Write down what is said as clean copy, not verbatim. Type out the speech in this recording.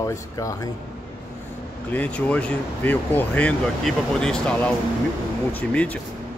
Esse carro, hein? O cliente hoje veio correndo aqui para poder instalar o multimídia.